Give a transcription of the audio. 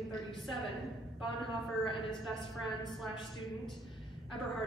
1937, Bonhoeffer and his best friend slash student, Eberhard